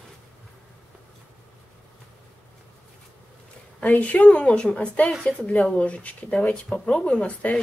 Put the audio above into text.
А еще мы можем оставить это для ложечки. Давайте попробуем оставить.